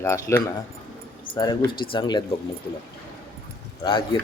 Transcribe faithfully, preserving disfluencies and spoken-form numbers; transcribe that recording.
असलं ना साऱ्या गोष्टी चांगल्या आहेत बघ. मग तुला राग येत.